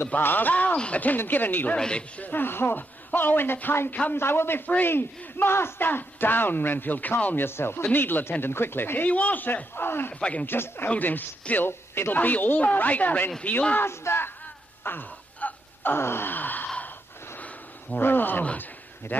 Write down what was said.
The bars. Oh. Attendant, get a needle ready. Oh, when the time comes, I will be free. Master! Down, Renfield. Calm yourself. The needle, attendant, quickly. Here you are, sir. If I can just hold him still, it'll be all right, Renfield. Master! All right, attendant. It